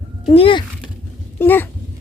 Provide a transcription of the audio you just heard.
Hindi na. Hindi na.